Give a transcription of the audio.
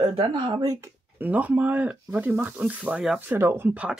Dann habe ich nochmal was gemacht und zwar, ihr habt ja da auch ein paar.